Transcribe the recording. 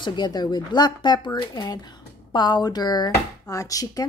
Together with black pepper and powder chicken.